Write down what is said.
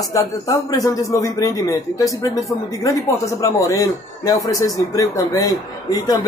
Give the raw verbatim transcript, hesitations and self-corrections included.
A cidade estava precisando desse novo empreendimento. Então esse empreendimento foi de grande importância para Moreno, né, oferecer esse emprego também e também.